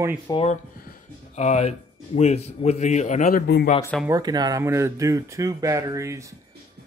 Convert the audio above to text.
24. With the another boombox I'm working on, I'm going to do two batteries.